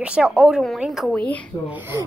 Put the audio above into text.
You're so old and wrinkly.